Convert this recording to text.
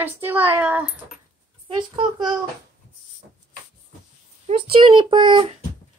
There's Delilah. There's Coco. There's Juniper.